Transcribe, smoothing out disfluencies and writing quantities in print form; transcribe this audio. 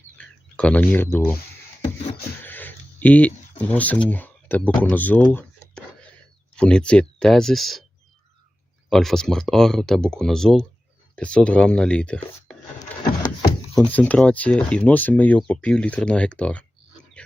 Канонір Дуо. І вносимо тебуконазол, фунгіцид Тезис, Альфа Смарт Агро, тебуконазол 500 грам на літр. Концентрація, і вносимо його по пів літра на гектар.